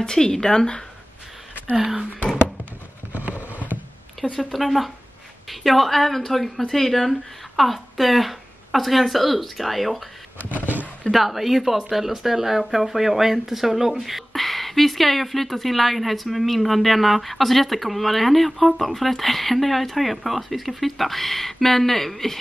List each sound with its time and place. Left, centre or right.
0.0 s speech: centre
3.1 s a sound: right
4.4 s speech: centre
11.1 s speech: centre